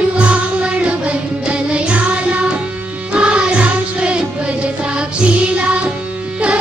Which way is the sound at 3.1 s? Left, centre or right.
Right.